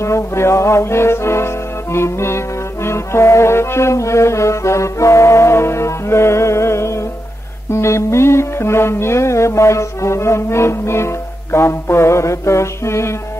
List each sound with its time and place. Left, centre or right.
0.0 s music: left